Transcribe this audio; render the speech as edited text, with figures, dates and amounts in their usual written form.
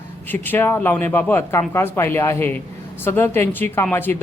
शिक्षा लावण्याबाबत कामकाज पाहिले आहे. सदर त्यांची कामाची.